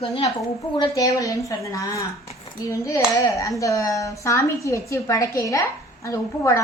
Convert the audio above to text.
வந்து நான் இப்போ உப்பு கூட தேவையில்லைன்னு சொன்னேன்னா, இது வந்து அந்த சாமிக்கு வச்சு படைக்கையில் அந்த உப்பு போடாமல்.